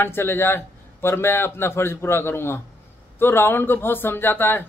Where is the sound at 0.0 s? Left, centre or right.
Left.